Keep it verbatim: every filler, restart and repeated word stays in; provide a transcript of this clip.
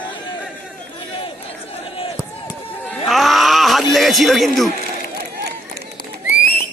আ হাত লেগেছিল কিন্তু।